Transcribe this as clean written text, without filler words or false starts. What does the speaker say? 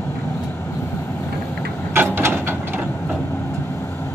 (no speech)